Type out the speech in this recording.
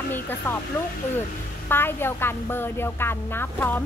มีกระสอบลูกอื่น ป้ายเดียวกันเบอร์เดียวกันนะ พร้อม